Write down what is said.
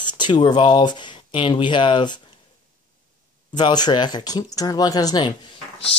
2 Revolve, and we have Valtryek. I keep trying to blank on his name.